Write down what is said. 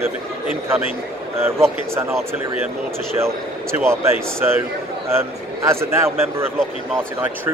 Of incoming rockets and artillery and mortar shell to our base. So as a now member of Lockheed Martin, I truly